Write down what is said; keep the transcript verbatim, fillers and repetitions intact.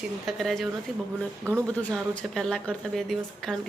ચિંતા કર્યા જેવું નથી. બબુને ઘણું બધું સારું છે પહેલાં કરતાં બે દિવસ, કારણ કે.